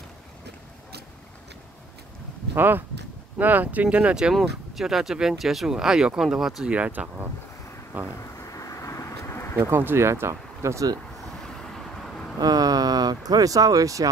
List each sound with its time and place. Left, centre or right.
2.5 s speech: right; by 6.7 s centre
6.7 s speech: right
8.4 s a sound: left
9.6 s speech: right
11.4 s vehicle: centre
12.4 s speech: right